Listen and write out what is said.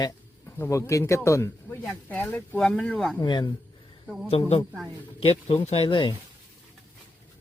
ก็บอกกินกระต้น ไม่อยากแตะเลยกลัวมันร่วง แม่น ต้อง ใส่ เก็บถุงใส่เลย